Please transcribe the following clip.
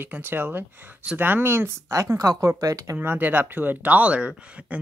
You can tell it. So that means I can call corporate and round it up to $1 and